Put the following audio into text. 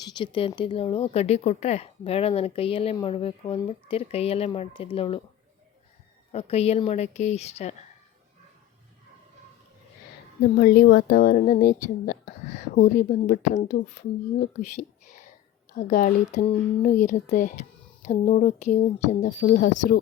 ಚುಚ್ಚುತ್ತೆ ಅಂತಿದ್ಲು ಅವಳು. ಕಡ್ಡಿ ಕೊಟ್ಟರೆ ಬೇಡ, ನಾನು ಕೈಯಲ್ಲೇ ಮಾಡಬೇಕು ಅಂದ್ಬಿಟ್ಟು ತಿರ್ಗಿ ಕೈಯಲ್ಲೇ ಮಾಡ್ತಿದ್ಲು ಅವಳು. ಕೈಯಲ್ಲಿ ಮಾಡೋಕ್ಕೆ ಇಷ್ಟ. ನಮ್ಮ ಹಳ್ಳಿ ವಾತಾವರಣನೇ ಚೆಂದ. ಊರಿಗೆ ಬಂದುಬಿಟ್ರಂತೂ ಫುಲ್ಲು ಖುಷಿ. ಆ ಗಾಳಿ ತಣ್ಣಗಿರುತ್ತೆ, ಅದು ನೋಡೋಕ್ಕೆ ಒಂದು ಚೆಂದ, ಫುಲ್ ಹಸಿರು.